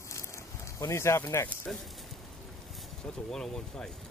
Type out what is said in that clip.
What needs to happen next? So it's a one-on-one fight.